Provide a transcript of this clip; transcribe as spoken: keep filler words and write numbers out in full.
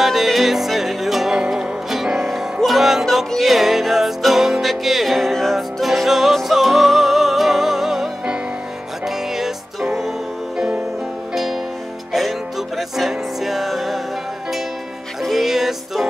Señor. Cuando quieras, donde quieras, tuyo soy. Aquí estoy, en tu presencia. Aquí estoy.